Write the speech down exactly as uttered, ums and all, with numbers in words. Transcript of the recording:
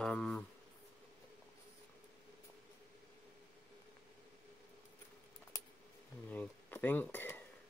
Um, I think.